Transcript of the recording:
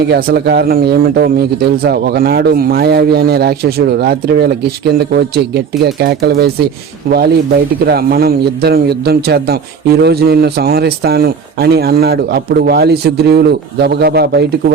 అసలు కారణం ఏమిటో మీకు తెలుసా? ఒకనాడు మాయావి అనే రాక్షసుడు రాత్రివేళ కిష్కింధకు వచ్చి గట్టిగా కేకలు వేసి, వాలి బయటికి రా, మనం ఇద్దరం యుద్ధం చేద్దాం, ఈరోజు నిన్ను సంహరిస్తాను అని అన్నాడు. అప్పుడు వాలి సుగ్రీవులు గబగబా బయటకు